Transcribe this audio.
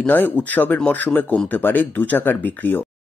নয়, উৎসবের মরশুমে কমতে পারে দু চাকার বিক্রিও।